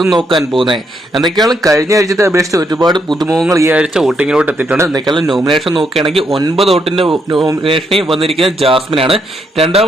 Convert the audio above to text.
നോക്കാൻ പോകുന്നത്. എന്തൊക്കെയാണ് കഴിഞ്ഞ ആഴ്ചത്തെ അപേക്ഷിച്ച് ഒരുപാട് പുതുമുഖങ്ങൾ ഈ ആഴ്ച വോട്ടിങ്ങിലോട്ട് എത്തിയിട്ടുണ്ട്. എന്തൊക്കെയാണ് നോമിനേഷൻ നോക്കുകയാണെങ്കിൽ 9 വോട്ടിന്റെ നോമിനേഷനിൽ വന്നിരിക്കുന്നത് ജാസ്മിനാണ്. രണ്ടാം